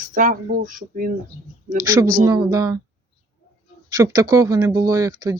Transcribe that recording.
Страх був, щоб він не був Щоб знов, голодним. да. Щоб такого не було, як тоді.